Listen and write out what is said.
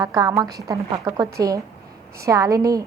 కామాక్షి తన పక్కకొచ్చి, శాలిని.